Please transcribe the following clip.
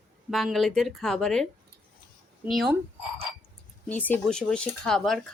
বাঙালিদের খাবারের নিয়ম, নিচে বসে বসে খাবার।